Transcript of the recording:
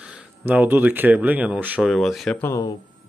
Now do the cabling and I'll show you what happened. I'll